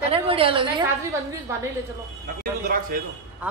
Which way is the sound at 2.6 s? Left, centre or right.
Right.